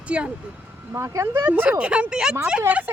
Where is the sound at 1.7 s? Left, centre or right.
Centre.